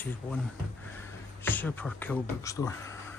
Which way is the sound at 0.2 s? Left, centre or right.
Centre.